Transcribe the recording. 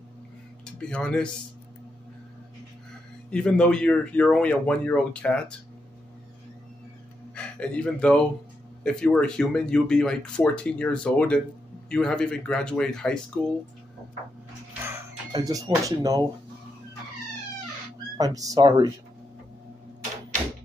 To be honest, even though you're only a 1-year-old cat, and even though if you were a human, you'd be like 14 years old and you haven't even graduated high school, I just want you to know I'm sorry.